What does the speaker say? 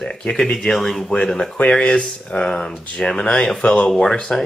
You could be dealing with an Aquarius, Gemini, a fellow water sign.